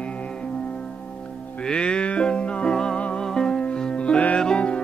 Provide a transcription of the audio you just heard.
Fear not, little.